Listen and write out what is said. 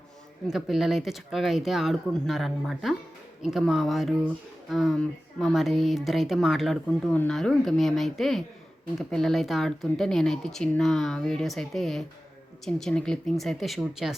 ఇంకా పిల్లలైతే చక్కగా అయితే ఆడుకుంటున్నారనమాట. ఇంకా మా వారు మా మరి ఇద్దరైతే మాట్లాడుకుంటూ ఉన్నారు. ఇంకా మేమైతే ఇంకా పిల్లలైతే ఆడుతుంటే నేనైతే చిన్న వీడియోస్ అయితే చిన్న చిన్న క్లిప్పింగ్స్ అయితే షూట్ చేస్తాను.